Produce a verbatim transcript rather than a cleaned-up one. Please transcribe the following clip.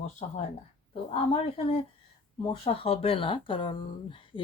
মশা হয় না। তো আমার এখানে মশা হবে না, কারণ।